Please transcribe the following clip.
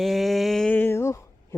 No.